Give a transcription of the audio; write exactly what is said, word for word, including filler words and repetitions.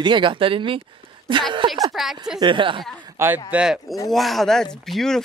You think I got that in me? Practice, practice. Yeah, yeah, I yeah, bet. Wow, that's beautiful.